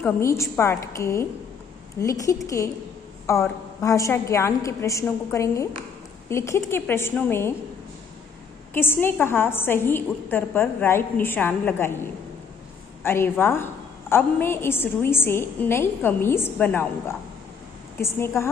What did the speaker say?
कमीज पाठ के लिखित के और भाषा ज्ञान के प्रश्नों को करेंगे। लिखित के प्रश्नों में किसने कहा, सही उत्तर पर राइट निशान लगाइए। अरे वाह, अब मैं इस रुई से नई कमीज बनाऊंगा। किसने कहा?